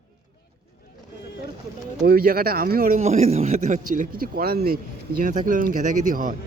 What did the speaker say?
ওই জায়গাটা আমিও ওরমভাবে দৌড়াতে হচ্ছিলো, কিছু করার নেই, পিছনে থাকলে ওরকম ঘেঁতাঘেঁতি হয়।